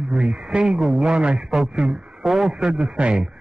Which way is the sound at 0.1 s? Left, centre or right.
Centre.